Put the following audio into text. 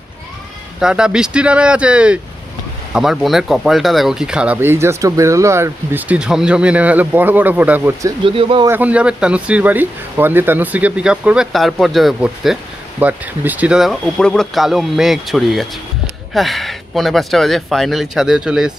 Tata, বৃষ্টি নামে গেছে। আমার বোনের কপালটা দেখো কি খারাপ, এই জাস্ট বেরোলো আর বৃষ্টি ঝমঝমিয়ে নেমে গেলো, বড় বড় ফোঁটা পড়ছে। যদিও বা ও এখন যাবে তানুশ্রীর বাড়ি, ওখান দিয়ে তানুশ্রীকে পিক আপ করবে, তারপর যাবে পড়তে। বাট বৃষ্টিটা দেখো উপরে পুরো কালো মেঘ ছড়িয়ে গেছে। হ্যাঁ, 4:45 বাজে, ফাইনালি ছাদেও চলে এসেছি।